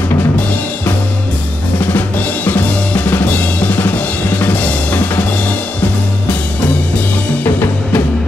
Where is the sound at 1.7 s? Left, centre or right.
Left.